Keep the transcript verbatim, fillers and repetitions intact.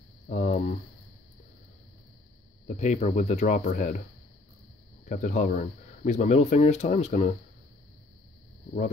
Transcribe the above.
um, the paper with the dropper head. Kept it hovering. I'm using my middle finger this time. I'm just gonna rub